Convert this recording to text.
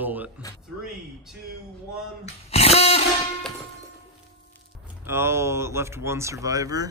Bullet. 3, 2, 1. Oh, it left one survivor.